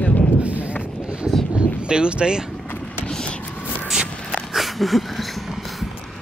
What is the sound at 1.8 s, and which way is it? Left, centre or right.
Speech, right.